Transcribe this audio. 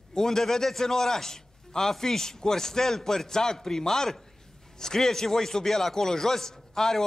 Unde vedeți în oraș afiș Costel Pârțag primar, scrieți și voi sub el acolo jos, are o